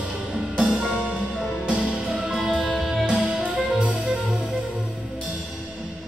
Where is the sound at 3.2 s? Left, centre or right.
Right.